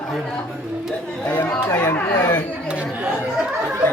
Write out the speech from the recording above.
Ayam tu ayam.